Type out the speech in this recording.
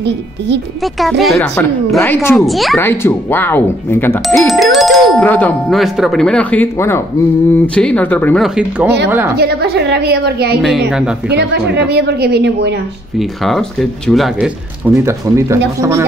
Espera, para. Raichu, Raichu, wow, me encanta. Y Rotom, nuestro primer hit. Bueno, sí, nuestro primer hit, cómo mola. Yo lo paso rápido porque ahí viene. Me encanta, fijaos. Yo lo paso rápido porque viene buenas. Fijaos qué chula que es. Funditas, funditas. Vamos a poner